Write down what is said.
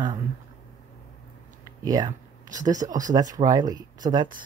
Yeah. So this, also that's Riley. So that's